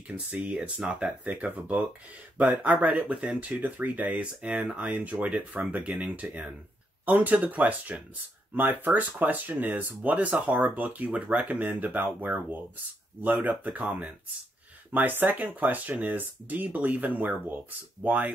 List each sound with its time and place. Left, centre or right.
0.5 s speech: right